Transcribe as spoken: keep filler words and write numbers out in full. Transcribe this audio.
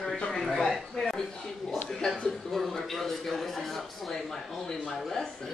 She'd walk out the door, my brother go with and not play my only my lesson.